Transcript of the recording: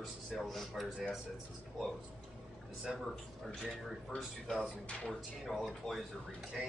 The sale of Empire's assets is closed. December or January 1st, 2014, all employees are retained.